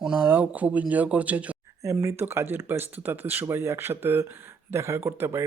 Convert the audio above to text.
ওনারাও খুব এনজয় করছে। এমনি তো কাজের ব্যস্ততাতে সবাই একসাথে দেখা করতে পারে।